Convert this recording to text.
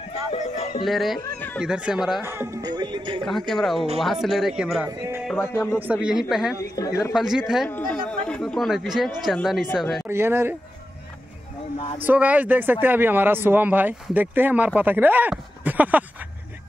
ले रहे इधर से हमारा कहाँ कैमरा, वो वहाँ से ले रहे कैमरा। और बाकी हम लोग सब यहीं पे हैं। इधर फलजीत है, तो कौन है पीछे, चंदन ही सब है। और ये ना रे। सो गाइस देख सकते हैं अभी हमारा सोहम भाई, देखते हैं मार पाता कि नहीं।